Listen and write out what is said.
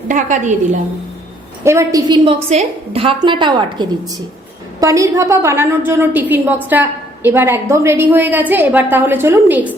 ঢাকা দিয়ে দিলাম। এবার টিফিন বক্সের ঢাকনাটাও আটকে দিচ্ছি। পনির ভাপা বানানোর জন্য টিফিন বক্সটা এবার একদম রেডি হয়ে গেছে। এবার তাহলে চলুন নেক্সট।